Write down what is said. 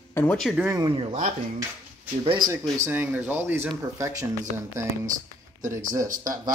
And what you're doing when you're lapping, you're basically saying there's all these imperfections and things that exist. That